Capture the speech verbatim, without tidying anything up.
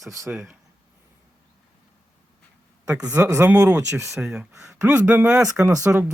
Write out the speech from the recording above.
Це все. Так за- заморочився я. Плюс Б М С на сорок два.